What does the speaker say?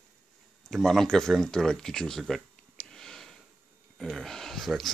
De már nem kell félnünk tőle, hogy kicsúszik a flex.